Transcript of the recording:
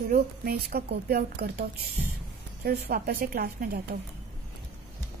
चलो मैं इसका कॉपी आउट करता हूँ। चलो वापस से क्लास में जाता हूँ।